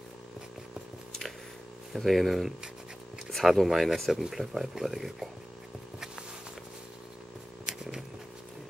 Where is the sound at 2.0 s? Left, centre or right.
Centre.